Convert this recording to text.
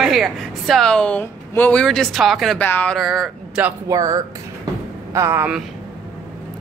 Here. So what we were just talking about are duct work.